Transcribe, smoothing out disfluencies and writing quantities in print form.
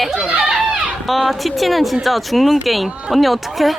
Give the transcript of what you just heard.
아, TT는 진짜 죽는 게임. 언니 어떡해?